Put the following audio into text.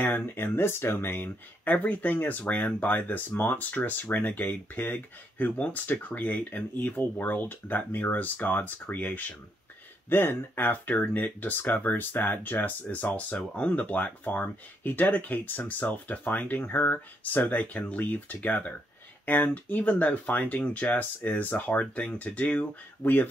And in this domain, everything is ran by this monstrous renegade pig who wants to create an evil world that mirrors God's creation. Then, after Nick discovers that Jess is also on the Black Farm, he dedicates himself to finding her so they can leave together. And even though finding Jess is a hard thing to do, we